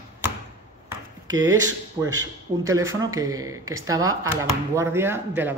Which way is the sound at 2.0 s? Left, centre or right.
Centre.